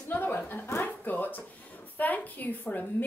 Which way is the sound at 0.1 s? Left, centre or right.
Left.